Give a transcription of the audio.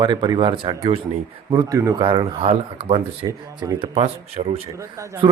પરિવાર જાગ્યો જ નહીં. મૃત્યુનું કારણ હાલ અકબંધ છે, જેની તપાસ શરૂ છે.